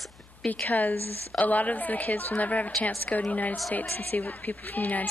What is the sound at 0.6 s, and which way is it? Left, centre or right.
A woman's voice, left.